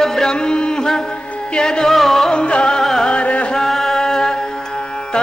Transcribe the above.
ब्रह्म यदोङ्कारः।